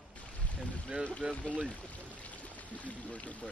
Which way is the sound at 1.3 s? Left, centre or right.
Left.